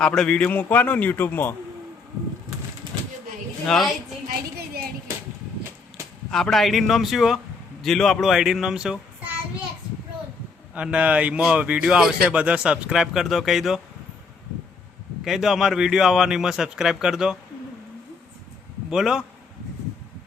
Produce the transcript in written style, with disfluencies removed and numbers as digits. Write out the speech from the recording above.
આપણે વિડીયો મૂકવાનો ને યુટ્યુબમાં. હા. આઈડી કઈ દે, આઈડી કઈ દે. આપણા આઈડીનું નામ શું હો? જીલો, આપણું આઈડીનું નામ શું? સાલ્વી એક્સપ્લોર. અને એમાં વિડીયો આવશે બધો, સબસ્ક્રાઈબ કરી દો, કહી દો, કહી દો, અમારો વિડીયો આવવાનો, એમાં સબસ્ક્રાઈબ કરી દો, બોલો.